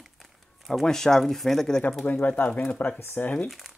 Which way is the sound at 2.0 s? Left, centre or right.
Left.